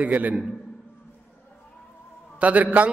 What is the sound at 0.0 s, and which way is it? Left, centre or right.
Speech, right.